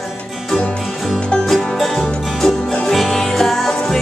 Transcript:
I realized.